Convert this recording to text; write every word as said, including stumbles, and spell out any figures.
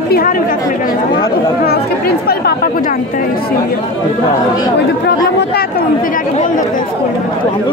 बिहार विकास नगर में। हाँ, उसके प्रिंसिपल पापा को जानते हैं, इसीलिए कोई भी प्रॉब्लम होता है तो उनसे जाके बोल देते हैं स्कूल में।